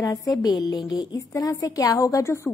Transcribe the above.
तरह से बेल लेंगे। इस तरह से क्या होगा, जो